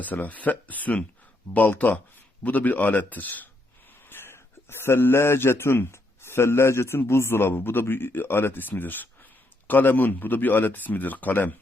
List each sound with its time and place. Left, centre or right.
0.0 s a man's voice: left
4.0 s a man's voice: left